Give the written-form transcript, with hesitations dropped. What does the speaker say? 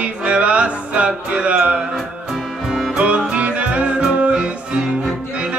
Me vas a quedar con dinero y sin dinero.